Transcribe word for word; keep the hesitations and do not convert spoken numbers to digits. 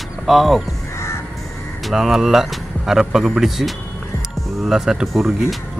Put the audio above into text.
ആ എല്ലാം നല്ല അരപ്പൊക്കെ പിടിച്ച് നല്ല സെറ്റ് കുറുകി.